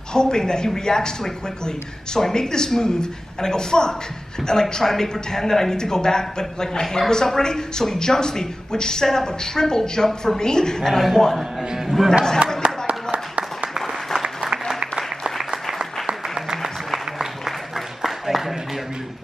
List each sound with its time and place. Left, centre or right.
0.1 s speech: centre
10.9 s a man's voice: centre
11.3 s a man's voice: centre
12.6 s a sound: right
14.2 s applause: centre
15.0 s applause: centre
16.6 s applause: centre